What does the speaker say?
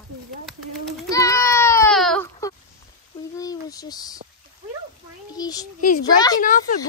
No! Wiggly was just... He's breaking off a